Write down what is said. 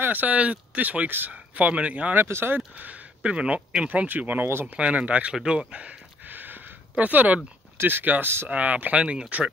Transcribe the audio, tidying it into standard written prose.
So this week's 5-minute yarn episode, bit of an impromptu one. I wasn't planning to actually do it. But I thought I'd discuss planning a trip.